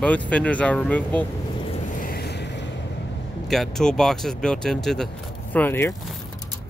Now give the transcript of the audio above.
Both fenders are removable. Got toolboxes built into the front here.